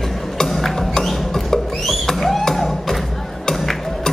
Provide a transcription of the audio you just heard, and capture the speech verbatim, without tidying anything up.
(no speech)